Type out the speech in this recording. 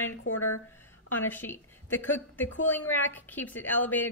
1/4 on a sheet. The cooling rack keeps it elevated.